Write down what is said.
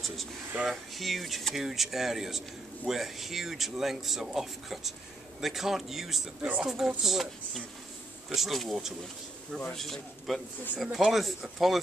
There are huge, huge areas where huge lengths of offcut. They can't use them. They're Bristol offcuts. Waterworks. Bristol Waterworks. But a polythene.